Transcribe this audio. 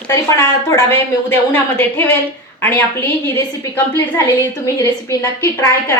तरी पण थोडा वेळ मी उद्या उन्हामध्ये ठेवेल आणि आपली ही रेसिपी कंप्लीट झालेली. तुम्ही ही रेसिपी नक्की ट्राय करा.